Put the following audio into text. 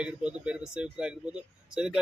ಆಗಿರ್ಬೋದು, ಬೇರೆ ಬೇರೆ ಸೇವಕರಾಗಿರ್ಬೋದು. ಸೊ ಇದಕ್ಕಾಗಿ.